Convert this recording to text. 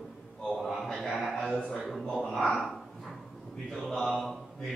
បូកអនន្តហើយកាលណា e ស្វ័យគុណបូកអនន្តវាចូលដល់មេ។